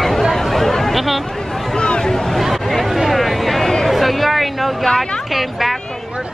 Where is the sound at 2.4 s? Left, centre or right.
Centre.